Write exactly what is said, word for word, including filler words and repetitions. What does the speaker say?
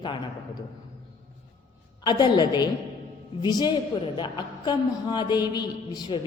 ಕಾಣಬಹುದು. ಅದಲ್ಲದೆ ವಿಜಯಪುರದ ಅಕ್ಕ ಮಹಾದೇವಿ ವಿಶ್ವ.